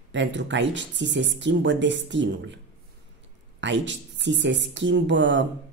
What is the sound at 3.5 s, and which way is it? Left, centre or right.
Speech, right.